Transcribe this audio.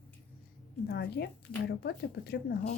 Далі для роботи потрібна.